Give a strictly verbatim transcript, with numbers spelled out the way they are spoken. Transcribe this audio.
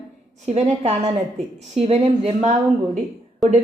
ശിവനെ കാണാനെത്തി. ശിവനും ബ്രഹ്മാവും കൂടി ഒടുവിൽ.